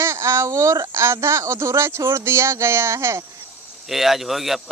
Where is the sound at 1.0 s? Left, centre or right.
Right.